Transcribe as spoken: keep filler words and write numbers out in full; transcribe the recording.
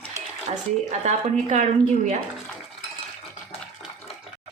असे आता आपण हे काढून घेऊया.